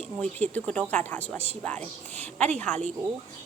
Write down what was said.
ငွေဖြစ်သူကတော့ဂါထာဆိုတာရှိပါတယ်။အဲ့ဒီဟာလေးကို